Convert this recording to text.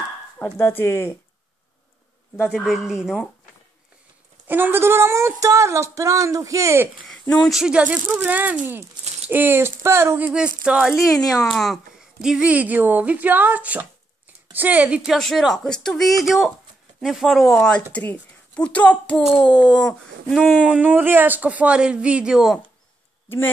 Guardate, guardate bellino. E non vedo l'ora di montarla, sperando che non ci dia dei problemi. E spero che questa linea di video vi piaccia. Se vi piacerà questo video ne farò altri. Purtroppo non riesco a fare il video di me.